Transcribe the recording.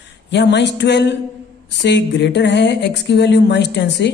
यहाँ -12 से ग्रेटर है, x की वैल्यू -10 से।